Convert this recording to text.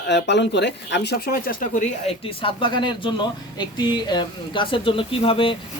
পালন করে। আমি সবসময় চেষ্টা করি একটি ছাদ বাগানের জন্য, একটি গাছের জন্য কিভাবে।